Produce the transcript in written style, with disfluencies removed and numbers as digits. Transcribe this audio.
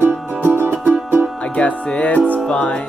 I guess it's fine.